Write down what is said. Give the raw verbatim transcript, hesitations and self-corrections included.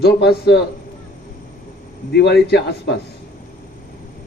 जवळपास दिवाळीच्या आसपास.